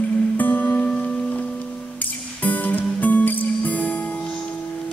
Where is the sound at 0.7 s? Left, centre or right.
Left.